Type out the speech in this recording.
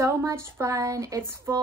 So much fun. It's full.